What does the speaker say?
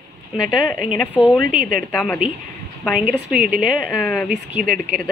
എന്നിട്ട് ഇങ്ങനെ ഫോൾഡ് ചെയ്തെടുത്താൽ മതി. ഭയങ്കര സ്പീഡിൽ വിസ്ക് ചെയ്തെടുക്കരുത്.